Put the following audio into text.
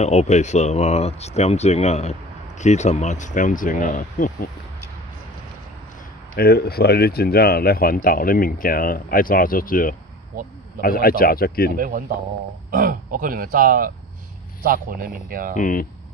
乌白色嘛，一点钟啊，起床嘛一点钟啊。欸，所以你真正咧环岛，你物件爱早足少，我还是爱食足紧。欲环岛哦，我可能会早早睏的物件。